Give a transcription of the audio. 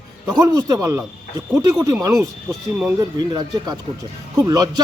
তখন বুঝতে পারলাম যে কোটি কোটি মানুষ পশ্চিমবঙ্গের ভিন রাজ্যে কাজ করছে। খুব লজ্জা।